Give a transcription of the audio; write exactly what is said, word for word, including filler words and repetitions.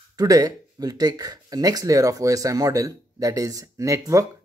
Today we'll take a next layer of O S I model, that is network.